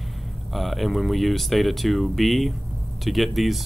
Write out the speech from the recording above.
And when we use theta2b to get these